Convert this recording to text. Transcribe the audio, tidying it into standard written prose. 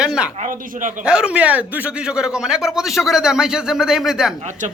দেন না। আরো 200 টাকা কম। এর মিয়া 200-300 করে কমান, একবার 2500 করে দেন, মাইসের যেমনি দেয় এমনি দেন। আচ্ছা।